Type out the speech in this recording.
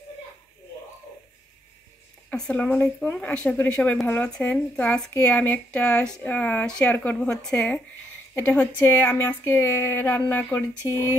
আসসালামু আলাইকুম, আশা করি সবাই ভালো আছেন। তো আজকে আমি একটা শেয়ার করব হচ্ছে, এটা হচ্ছে আমি আজকে রান্না করেছি।